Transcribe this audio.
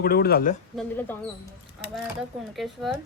कुठे कुठे चाललंय? नंदीला जाऊन आलो. आपण आता कुणकेश्वर.